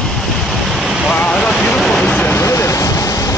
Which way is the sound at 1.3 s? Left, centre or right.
Centre.